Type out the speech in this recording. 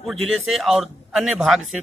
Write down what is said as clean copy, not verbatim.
जिले से और अन्य भाग से।